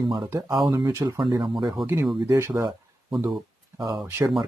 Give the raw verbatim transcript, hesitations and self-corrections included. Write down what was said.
ಮಾಡುತ್ತೆ. ಆ ಒಂದು ಮ್ಯೂಚುವಲ್ ಫಂಡಿನ ಮೊರೆ ಹೋಗಿ ನೀವು ವಿದೇಶದ ಒಂದು ಶೇರ್ ಮಾರ್ಕೆಟ್.